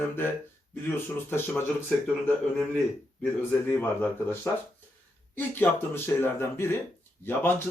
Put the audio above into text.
Dönemde biliyorsunuz taşımacılık sektöründe önemli bir özelliği vardı arkadaşlar. İlk yaptığımız şeylerden biri yabancı.